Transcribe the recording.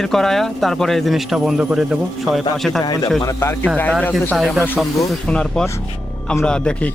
করায়া তারপরে এই জিনিসটা বন্ধ করে দেবো। সবাই পাশে থাকবেন। মানে তার কি চাহিদা হ্যাঁ, তার কি চাহিদা আছে সেটা আমরা শুনবো। সব কিছু শোনার পর আমরা দেখি।